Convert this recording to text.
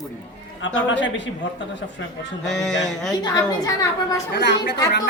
আপনার বাসায় বেশি ভর্তাটা সবসময় পছন্দ, আমি জানি। কিন্তু আপনি জানেন আপনার বাসায় দাদা, আপনি তো এত।